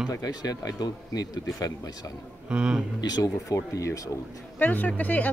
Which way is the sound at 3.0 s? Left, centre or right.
Left.